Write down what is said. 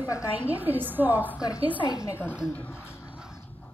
पकाएंगे, फिर इसको ऑफ करके साइड में कर दूंगी।